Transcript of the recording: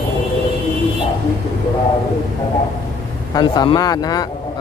ท่านสามารถนะฮะ